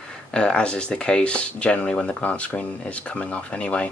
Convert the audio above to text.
As is the case generally when the glance screen is coming off anyway.